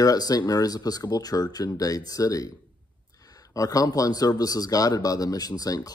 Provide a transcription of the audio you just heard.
Here at St. Mary's Episcopal Church in Dade City. Our Compline service is guided by the Mission St.